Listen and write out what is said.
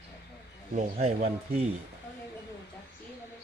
ลงให้วันที่